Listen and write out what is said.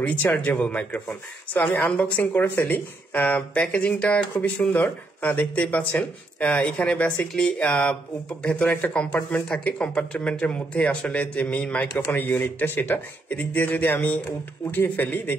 Rechargeable microphone. So আমি unboxing করে ফেলি। প্যাকেজিংটা খুবই সুন্দর, দেখতেই পাচ্ছেন। এখানে বেসিকলি ভেতরে একটা কম্পার্টমেন্ট থাকে, কম্পার্টমেন্টের মধ্যে আসলে যে মেইন মাইক্রোফোনের ইউনিটটা সেটা এদিক দিয়ে যদি আমি উঠিয়ে ফেলি,